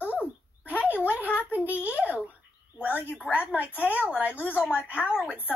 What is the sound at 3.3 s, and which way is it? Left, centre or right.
A woman's voice, left.